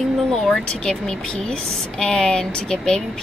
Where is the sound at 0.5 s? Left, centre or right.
Centre.